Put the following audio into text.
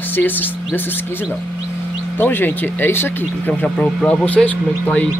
Ser desses 15 não. Então, gente, é isso aqui que eu quero mostrar pra vocês, como é que tá aí.